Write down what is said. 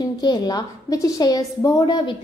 In Kerala, which shares border with